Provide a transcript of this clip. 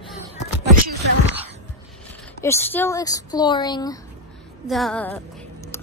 My shoes fell off. You're still exploring the.